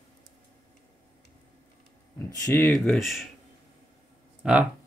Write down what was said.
Antigas. Tá?